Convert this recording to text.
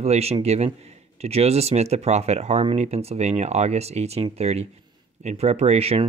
Revelation given to Joseph Smith the prophet at Harmony, Pennsylvania, August 1830, in preparation